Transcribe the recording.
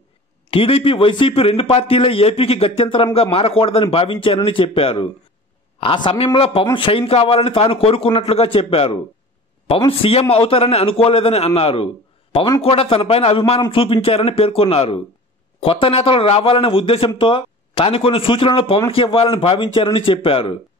TDP, YCP రెండు పార్టీలే ఏపీకి గత్యంతరంగా మారకూడదని భావించానని చెప్పారు. ఆ సమయంలో పవన్ షైన్ కావాలని తాను కోరుకున్నట్లుగా చెప్పారు. పవన్ సీఎం అవుతారని అనుకోలేదని అన్నారు. పవన్ కూడా తనపైన అభిమానం చూపించారని పేర్కొన్నారు. కొత్త నేతలు రావాలనే ఉద్దేశంతో తాను కొన్ని సూచనలు పవన్కి ఇవ్వాలని భావించారని చెప్పారు.